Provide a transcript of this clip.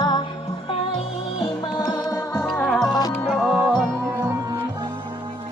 ให้มา บันดล